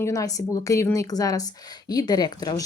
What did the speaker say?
Юнайсі було керівник зараз і директора.